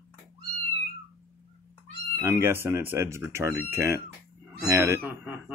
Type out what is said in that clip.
I'm guessing it's Ed's retarded cat. Had it.